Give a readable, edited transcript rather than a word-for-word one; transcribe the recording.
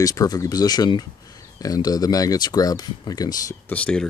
Is perfectly positioned, and the magnets grab against the stator.